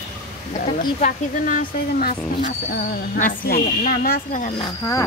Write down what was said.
একটা কি পাখি যেন আছে যে মাছ মাছ না, মাছ রাঙা না, হাঁস।